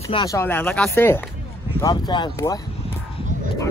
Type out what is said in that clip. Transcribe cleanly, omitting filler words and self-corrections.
Smash all that, like I said. Garbage ass boy.